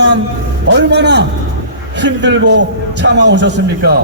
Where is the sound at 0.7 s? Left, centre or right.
Right.